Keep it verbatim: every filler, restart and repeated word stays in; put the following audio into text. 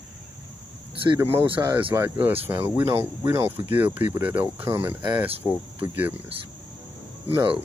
See, the Most High is like us, family. We don't, we don't forgive people that don't come and ask for forgiveness. No.